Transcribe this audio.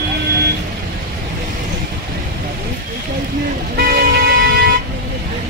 (no speech)